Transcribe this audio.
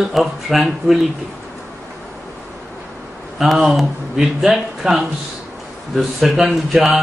Of tranquility. Now, with that comes the second jhana.